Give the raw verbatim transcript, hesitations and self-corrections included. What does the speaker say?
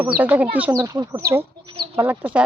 ফুল গাছ দেখেন কি সুন্দর ফুল ফুটছে, ভালো লাগতেছে।